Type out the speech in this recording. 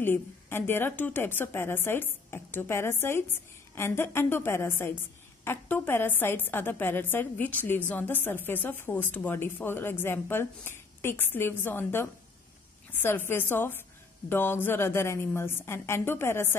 Live. And there are two types of parasites, ectoparasites and the endoparasites. Ectoparasites are the parasites which lives on the surface of host body. For example, ticks lives on the surface of dogs or other animals, and endoparasites